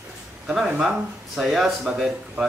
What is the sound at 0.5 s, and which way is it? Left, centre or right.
Speech, centre.